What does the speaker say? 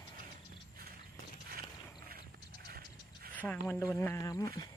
ฟางมันโดนน้ำ